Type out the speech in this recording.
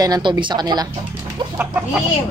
Ng tubig sa kanila.